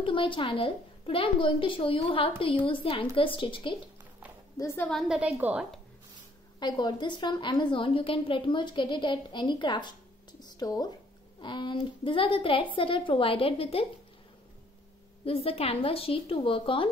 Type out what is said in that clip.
To my channel. Today I am going to show you how to use the Anchor Stitch Kit. This is the one that I got. I got this from Amazon. You can pretty much get it at any craft store. And these are the threads that are provided with it. This is the canvas sheet to work on.